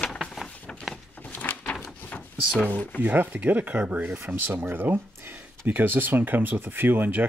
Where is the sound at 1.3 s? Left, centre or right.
Left.